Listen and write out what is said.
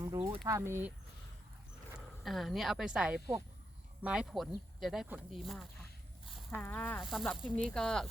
รู้ถ้ามี นี่เอาไปใส่พวก ไม้ผลจะได้ผลดีมากค่ะ ค่ะสำหรับคลิปนี้ก็